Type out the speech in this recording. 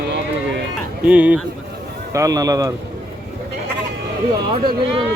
ம், கால் நல்லா தான் இருக்கு.